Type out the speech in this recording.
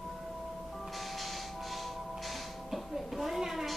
Wait, one.